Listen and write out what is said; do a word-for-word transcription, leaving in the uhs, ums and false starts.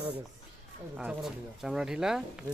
আচ্ছা, চামড়া ঢিলা।